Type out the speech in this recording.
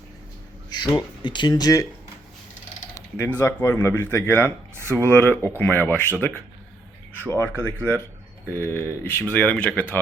Şu ikinci deniz akvaryumla birlikte gelen sıvıları okumaya başladık. Şu arkadakiler işimize yaramayacak ve